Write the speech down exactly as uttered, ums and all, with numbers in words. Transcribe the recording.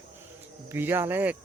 বিড়াল এক।